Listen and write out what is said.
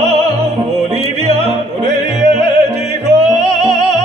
Bolivia, Bolivia.